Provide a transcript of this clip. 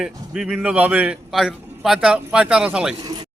বিভিন্নভাবে পায়তারা চালাইছে।